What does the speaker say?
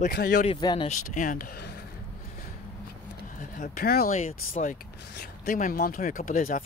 The coyote vanished, and apparently it's like, I think my mom told me a couple days after.